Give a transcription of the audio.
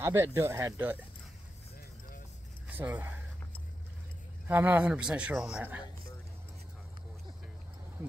I bet Dut had Dut. So, I'm not 100% sure on that.